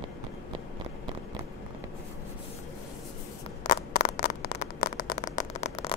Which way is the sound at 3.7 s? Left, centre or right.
Left.